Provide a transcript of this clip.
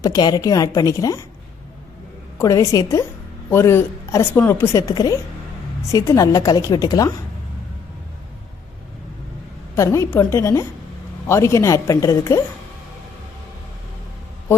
இப்போ கேரட்டையும் ஆட் பண்ணிக்கிறேன். கூடவே சேர்த்து ஒரு அரை ஸ்பூன் உப்பு சேர்த்துக்கிறேன். சேர்த்து நல்லா கலக்கி விட்டுக்கலாம். பாருங்கள், இப்போ வந்துட்டு நான் ஆரிகனோ ஆட் பண்ணுறதுக்கு.